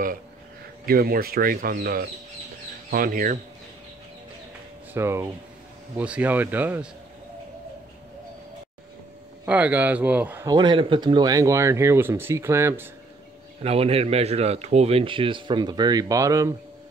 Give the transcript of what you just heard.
Give it more strength on here. So we'll see how it does. All right, guys, well, I went ahead and put some little angle iron here with some C-clamps, and I went ahead and measured 12 inches from the very bottom.